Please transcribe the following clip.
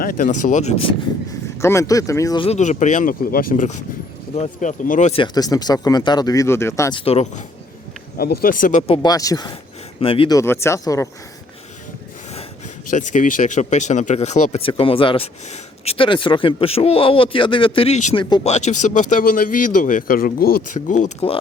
Знаєте, насолоджуйтесь. Коментуйте, мені завжди дуже приємно, коли бачу, наприклад, у 25-му році хтось написав коментар до відео 19-го року. Або хтось себе побачив на відео 20-го року. Ще цікавіше, якщо пише, наприклад, хлопець, якому зараз 14 років, він пише: "О, а от я 9-річний, побачив себе в тебе на відео". Я кажу: "Good, good, клас".